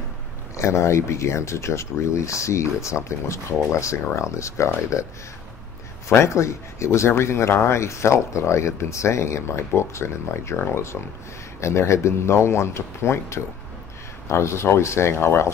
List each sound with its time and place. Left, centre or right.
0.6 s speech: left
6.0 s speech: left